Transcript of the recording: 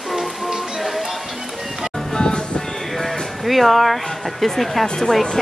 Here we are at Disney Castaway Cay.